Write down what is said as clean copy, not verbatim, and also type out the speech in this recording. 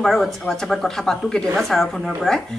বাৰু, হোৱাটছএপত কথা পাতোঁ কেতিয়াবা ছাৰৰ ফোনৰ পৰাই।